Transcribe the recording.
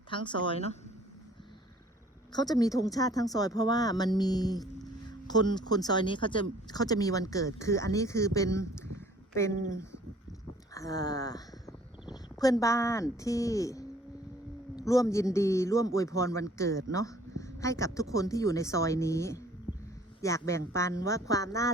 ทั้งซอยเนาะ เขาจะมีธงชาติทั้งซอย เพราะว่ามันมี คนซอยนี้เขาจะมีวันเกิด คืออันนี้คือเป็น เพื่อนบ้านที่ ร่วมยินดีร่วมอวยพรวันเกิดเนาะให้กับทุกคนที่อยู่ในซอยนี้ อยากแบ่งปันว่าความน่า